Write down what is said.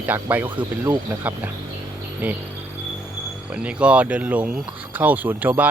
จากใบก็คือเป็นลูกนะครับนะ นี่ วันนี้ก็เดินหลงเข้าสวนชาวบ้าน